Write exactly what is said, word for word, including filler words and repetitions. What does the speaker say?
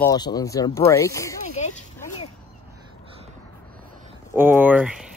Or something's gonna break. What are you doing, Gage? Right here. Or.